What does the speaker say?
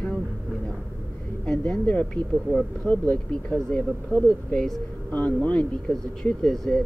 Town you know. And then there are people who are public because they have a public face online, because the truth is that